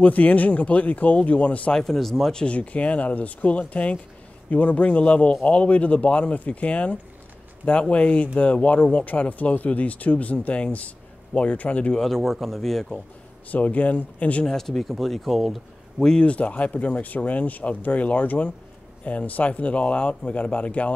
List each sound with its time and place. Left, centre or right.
0.0 s a man's voice: left
1.7 s speech: centre
2.3 s a man's voice: left
12.0 s speech: centre
13.5 s speech: left
14.4 s speech: centre
16.0 s speech: centre
16.3 s a man's voice: left